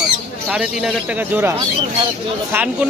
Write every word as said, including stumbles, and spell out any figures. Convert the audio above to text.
সাড়ে তিন হাজার টাকা জোড়া। সানকোন।